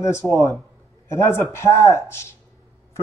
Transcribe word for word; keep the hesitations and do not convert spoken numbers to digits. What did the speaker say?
This one. It has a patch.